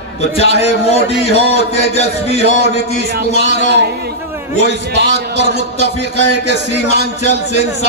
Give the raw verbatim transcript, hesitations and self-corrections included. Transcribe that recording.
तो चाहे मोदी हो, तेजस्वी हो, नीतीश कुमार हो, वो इस बात पर मुत्तफिक है कि सीमांचल से।